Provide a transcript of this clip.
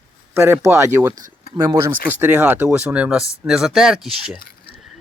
Перепадів, от ми можемо спостерігати, ось вони у нас не затерті ще.